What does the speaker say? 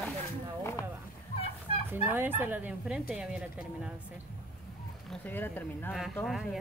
La obra va. Si no es la de enfrente ya hubiera terminado de hacer. No se hubiera terminado entonces.